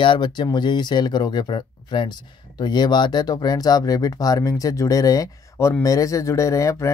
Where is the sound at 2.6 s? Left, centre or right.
Left.